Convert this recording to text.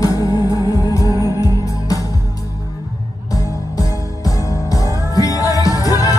Vì anh.